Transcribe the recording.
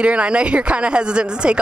And I know you're kind of hesitant to take